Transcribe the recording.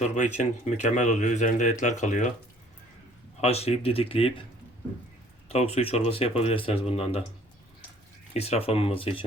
Çorba için mükemmel oluyor. Üzerinde etler kalıyor. Haşlayıp didikleyip tavuk suyu çorbası yapabilirsiniz bundan da. İsraf olmaması için.